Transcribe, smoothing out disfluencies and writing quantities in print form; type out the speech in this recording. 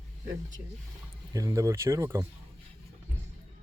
Böyle çevir. Elinde böyle çevir bakalım.